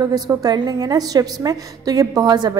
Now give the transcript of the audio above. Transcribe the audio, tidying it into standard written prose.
लोग इसको कर लेंगे ना स्ट्रिप्स में तो ये बहुत ज़बरदस्त।